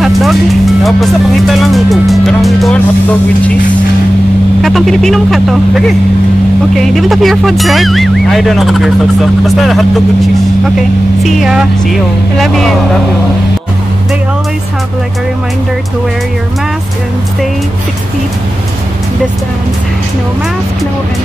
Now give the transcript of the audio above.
Hotdog? No, basta pangita lang ito. Kanang ito, hotdog with cheese. Katong Pilipino mo ka to? Lagi. Okay. Di ba to Purefoods, right? I don't know kung Pure Foods to. Basta hotdog with cheese. Okay. See ya. See you. I love you. Love you. They always have like a reminder to wear your mask and stay 6 feet distance. No mask, no.